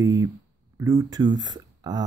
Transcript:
The Bluetooth